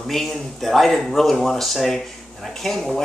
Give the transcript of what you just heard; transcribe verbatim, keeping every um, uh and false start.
Mean that I didn't really want to say, and I came away.